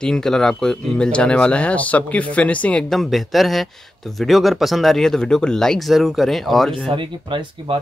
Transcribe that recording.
3 colour आपको मिल जाने वाला है, सबकी फिनिशिंग एकदम बेहतर है। तो वीडियो अगर पसंद आ रही है तो वीडियो को लाइक ज़रूर करें। और जो साड़ी की प्राइस की बात।